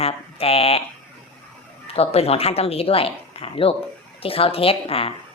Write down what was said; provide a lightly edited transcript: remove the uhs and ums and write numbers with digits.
ครับ แต่ ตัวปืนของท่านต้องดีด้วยลูกที่เขา test